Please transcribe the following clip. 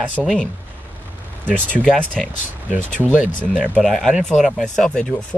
Gasoline. There's two gas tanks. There's two lids in there, but I didn't fill it up myself. They do it for